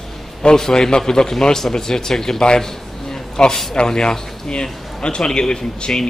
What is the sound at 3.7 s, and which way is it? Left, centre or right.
A man's voice, left.